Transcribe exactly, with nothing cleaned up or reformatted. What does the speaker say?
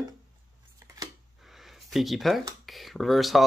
Pikipek, Reverse Holo.